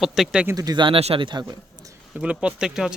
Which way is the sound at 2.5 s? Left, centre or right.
Centre.